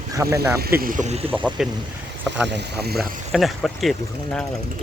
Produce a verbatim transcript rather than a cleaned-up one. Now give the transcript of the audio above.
ข้ามแม่น้ำปิงอยู่ตรงนี้ที่บอกว่าเป็นสะพานแห่งความรักนั่นนะวัดเกตอยู่ข้างหน้าเรานี่